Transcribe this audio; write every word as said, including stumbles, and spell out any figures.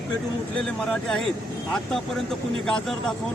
पेटून उठलेले मराठे आहेत. आतापर्यंत कुणी गाजर दाखवलं.